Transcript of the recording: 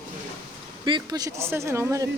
Büyük poşet istesen onları.